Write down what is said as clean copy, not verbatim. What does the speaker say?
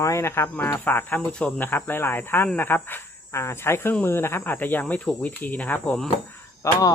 อยนะครับ มาฝากท่านผู้ชมนะครับ หลาย ๆ ท่านนะครับ ใช้เครื่องมือนะครับ อาจจะยังไม่ถูกวิธีนะครับ ผมก็